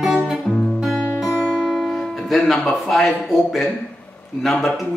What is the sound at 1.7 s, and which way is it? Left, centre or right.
Music, centre.